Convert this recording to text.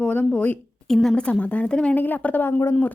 ബോധം പോയി. ഇനി നമ്മുടെ സമാധാനത്തിന് വേണമെങ്കിൽ അപ്പുറത്തെ ഭാഗം കൂടെ ഒന്ന്.